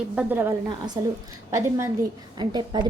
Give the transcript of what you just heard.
ఇబ్బందుల వలన అసలు 10 మంది అంటే 10.